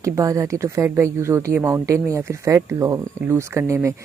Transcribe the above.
की बात आती है तो fat bag use होती है माउंटेन में या फिर फैट लूज़ करने में।